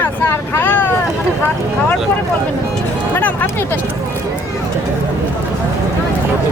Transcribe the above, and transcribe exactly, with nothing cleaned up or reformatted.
Sir, খাওয়া মানে খাওয়ার পরে বলবেন। ম্যাডাম, আপনি টেস্ট।